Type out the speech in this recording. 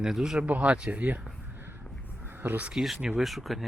Не дуже багаті, є розкішні, вишукані.